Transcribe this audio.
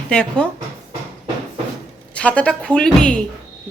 দেখো ছাতাটা খুলবি।